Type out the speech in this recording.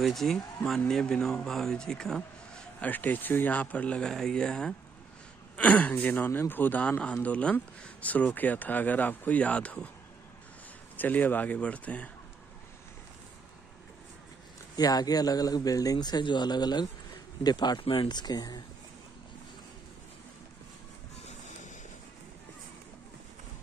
जी, माननीय विनोबा भावे जी का स्टेचू यहाँ पर लगाया गया है, जिन्होंने भूदान आंदोलन शुरू किया था, अगर आपको याद हो। चलिए अब आगे बढ़ते हैं। ये आगे अलग अलग बिल्डिंग्स है जो अलग अलग डिपार्टमेंट्स के हैं।